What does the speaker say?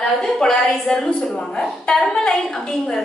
அதாவது பொலாரைசர்னு சொல்லுவாங்க. டர்மலைன் அப்படிங்கிறது.